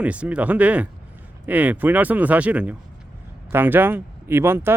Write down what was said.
있습니다. 근데 부인할 수 없는 사실은요, 당장 이번 달.